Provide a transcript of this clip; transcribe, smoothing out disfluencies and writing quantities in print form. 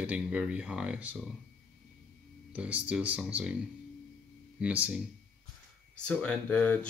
Getting very high, so there's still something missing. So, and